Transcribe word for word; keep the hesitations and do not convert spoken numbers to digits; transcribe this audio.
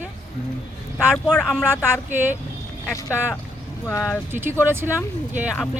তারপর আমরা তারকে একটা আহ, চিঠি করেছিলাম যে আপনি।